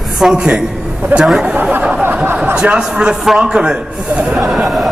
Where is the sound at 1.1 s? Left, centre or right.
Right.